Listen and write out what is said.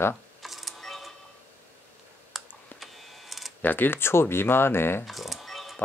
약 1초 미만의.